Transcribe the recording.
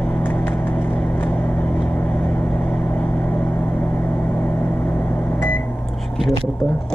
Acho que já é pra tá.